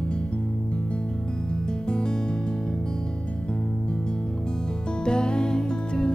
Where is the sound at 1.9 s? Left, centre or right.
Left.